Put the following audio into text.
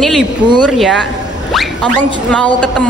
Ini libur ya. Ompong mau ketemu.